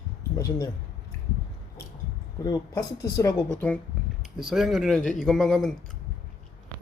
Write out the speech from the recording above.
맛있네요. 그리고 pastis라고 보통 서양 요리는 이제 이것만 가면.